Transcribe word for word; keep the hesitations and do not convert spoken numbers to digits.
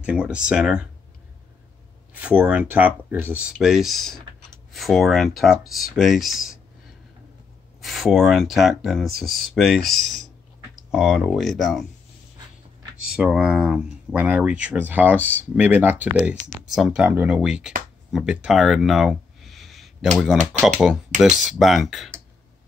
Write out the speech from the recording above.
Thing with the center. Four on top, there's a space. Four on top, space. Four on top, then it's a space all the way down. So um, when I reach his house, maybe not today, sometime during the week. I'm a bit tired now. Then we're gonna couple this bank.